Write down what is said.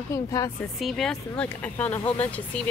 Walking past the CVS, and look, I found a whole bunch of CVS.